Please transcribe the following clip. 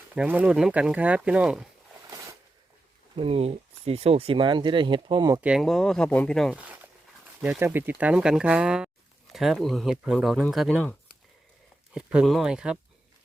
เดี๋ยวมาลุ้นน้ำกันครับพี่น้อง มื้อนี้สีโศกสีมานที่ได้เห็ดพ่อหมอแกงบ่ครับผมพี่น้อง เดี๋ยวจังไปติดตามน้ำกันครับ ครับนี่เห็ดเพิงดอกหนึงครับพี่น้อง เห็ดเพิงน้อยครับ